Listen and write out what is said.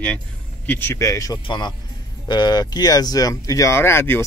Ilyen kicsibe, és ott van a kijelző. Ugye a rádió.